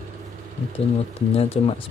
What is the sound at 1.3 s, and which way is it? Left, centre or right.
Speech, left.